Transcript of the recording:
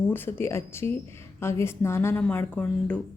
3 ಸತಿ ಹಚ್ಚಿ ಹಾಗೆ ಸ್ನಾನನ ಮಾಡಿಕೊಂಡು.